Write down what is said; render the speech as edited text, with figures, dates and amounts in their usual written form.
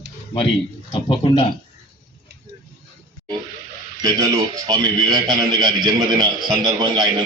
మరి తప్పకుండా. పెద్దలు స్వామి వివేకానంద గారి జన్మదిన సందర్భంగా ఆయన.